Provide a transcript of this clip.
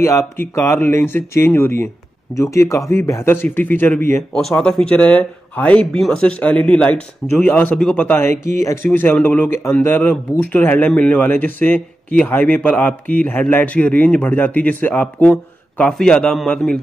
आपकी कार लेन से चेंज हो रही है, जो कि काफ़ी बेहतर सेफ्टी फीचर भी है। और सातवां फीचर है high beam assist LED lights, जो कि आप सभी को पता है कि XUV 700 के अंदर बूस्टर हेडलाइट मिलने वाले हैं, जिससे कि हाईवे पर आपकी हेडलाइट्स की रेंज बढ़ जाती है, जिससे आपको काफ़ी ज़्यादा मदद मिलती।